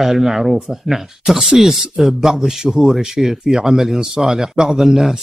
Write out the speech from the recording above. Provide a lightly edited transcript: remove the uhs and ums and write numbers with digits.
المعروفة. نعم. تخصيص بعض الشهور يا شيخ في عمل صالح، بعض الناس.